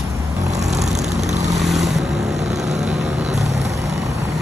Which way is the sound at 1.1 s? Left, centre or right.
Right.